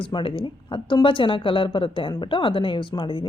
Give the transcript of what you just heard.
Use ಮಾಡಿದ್ದೀನಿ. ಅದು ತುಂಬ ಚೆನ್ನಾಗಿ ಕಲರ್ ಬರುತ್ತೆ ಅಂದ್ಬಿಟ್ಟು ಅದನ್ನೇ ಯೂಸ್ ಮಾಡಿದ್ದೀನಿ.